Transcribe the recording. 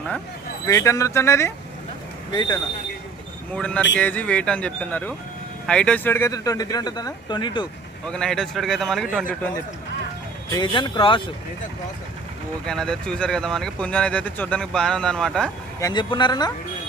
Wait అన్న వచ్చండి అది? వెయిట్ అన్న 3.5 కేజీ వెయిట్ అని చెప్తున్నారు. హైట్ వచ్చేటికి అయితే 23 ఉంటుందన్న, 22. ఓకే, హైట్ వచ్చేటికి అయితే మనకి 22 అని చెప్తున్నారు. Reason cross. Okay అన్న, అదైతే చూసారు కదా, మనకి పుంజ అనేది అయితే చూడడానికి బాగానే ఉందన్నమాట. ఏం చెప్పున్నారన్న?